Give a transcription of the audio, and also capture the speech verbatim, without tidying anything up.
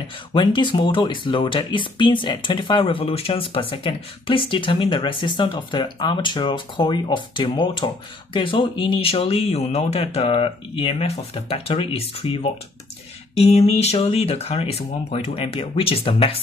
When this motor is loaded, it spins at twenty-five revolutions per second. Please determine the resistance of the armature coil of the motor. Okay, so initially you know that the E M F of the battery is three volt. Initially, the current is one point two ampere, which is the max.